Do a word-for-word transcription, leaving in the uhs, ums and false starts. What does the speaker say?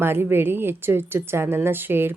ಮರಿಬೇಡಿ. ಹೆಚ್ಚು ಹೆಚ್ಚು ಚಾನಲ್ನ ಶೇರ್.